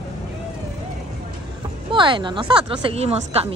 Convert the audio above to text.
Bueno, nosotros seguimos caminando.